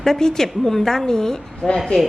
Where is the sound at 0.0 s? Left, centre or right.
Centre.